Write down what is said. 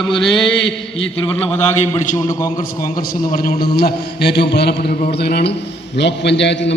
മുതലേ ഈ ത്രിവർണ്ണ പതാകയും പിടിച്ചുകൊണ്ട് കോൺഗ്രസ് കോൺഗ്രസ് എന്ന് പറഞ്ഞുകൊണ്ട് നിന്ന ഏറ്റവും പ്രധാനപ്പെട്ട ഒരു പ്രവർത്തകനാണ്. ബ്ലോക്ക് പഞ്ചായത്തിൽ.